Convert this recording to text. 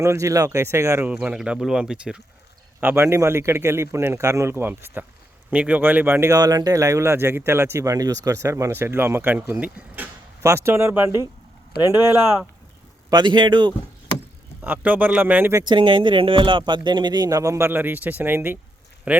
కర్నూలు జిల్లా ఒక ఎస్ఐ గారు మనకు డబ్బులు పంపించారు. ఆ బండి మళ్ళీ ఇక్కడికి వెళ్ళి ఇప్పుడు నేను కర్నూలుకు పంపిస్తాను. మీకు ఒకవేళ ఈ బండి కావాలంటే లైవ్లో జగిత్యాల వచ్చి ఈ బండి చూసుకోరు సార్. మన షెడ్లో అమ్మకానికి ఉంది. ఫస్ట్ ఓనర్ బండి, 2017 అక్టోబర్లో మ్యానుఫ్యాక్చరింగ్ అయింది, 2018 నవంబర్లో రిజిస్ట్రేషన్ అయింది.